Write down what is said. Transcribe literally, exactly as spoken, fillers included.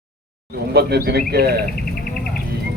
ಒಂಬತ್ತನೇ ದಿನಕ್ಕೆ. ಈ.